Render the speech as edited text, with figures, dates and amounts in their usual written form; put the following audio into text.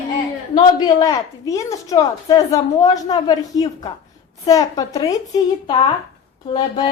Нобілет. Він що? Це заможна верхівка. Це патриції та плебеї.